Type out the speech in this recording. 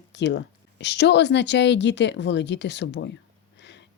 тіла. Що означає, діти, володіти собою?